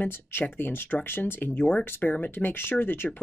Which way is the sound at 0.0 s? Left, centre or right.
Left.